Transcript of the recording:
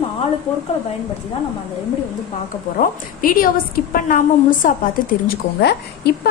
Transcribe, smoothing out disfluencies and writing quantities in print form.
4 பொருட்களை பயன்படுத்தி தான் நம்ம அந்த ரெமெடி வந்து பார்க்க போகிறோம். வீடியோவை ஸ்கிப் பண்ணாமல் முழுசாக பார்த்து தெரிஞ்சுக்கோங்க. இப்போ